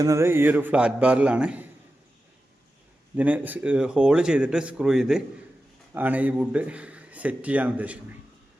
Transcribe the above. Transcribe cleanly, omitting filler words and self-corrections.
ഈ ഒരു ഫ്ലാറ്റ് ബാറിലാണ്. ഇതിന് ഹോള് ചെയ്തിട്ട് സ്ക്രൂ ചെയ്ത് ആണ് ഈ വുഡ് സെറ്റ് ചെയ്യാൻ ഉദ്ദേശിക്കുന്നത്.